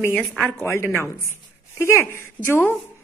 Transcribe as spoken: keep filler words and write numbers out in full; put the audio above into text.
Males are called nouns. ठीक है, जो।